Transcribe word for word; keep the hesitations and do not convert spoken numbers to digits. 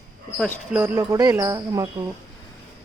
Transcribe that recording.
First ఫ్లోర్లో కూడా ఇలా మాకు.